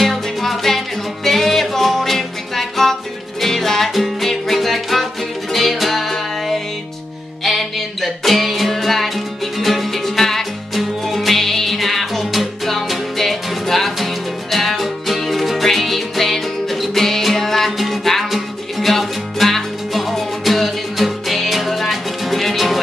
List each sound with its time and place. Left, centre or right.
0.0 s music: centre